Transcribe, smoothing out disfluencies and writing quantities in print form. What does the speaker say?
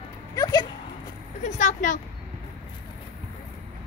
You can stop now.